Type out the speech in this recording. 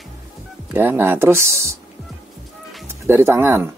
Ya, nah terus dari tangan.